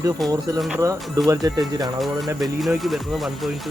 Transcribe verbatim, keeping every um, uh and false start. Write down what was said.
Four cylinder dual jet എഞ്ചിനാണ്. അതുപോലെ തന്നെ ബലീനോയ്ക്ക് വരുന്നത് വൺ പോയിൻറ്റ്.